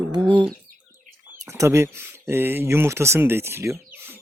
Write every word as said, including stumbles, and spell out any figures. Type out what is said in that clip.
Bu tabii e, yumurtasını da etkiliyor.